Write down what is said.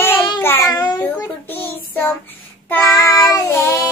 Welcome to Kutti Som.